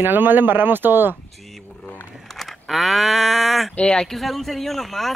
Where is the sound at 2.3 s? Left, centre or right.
Centre.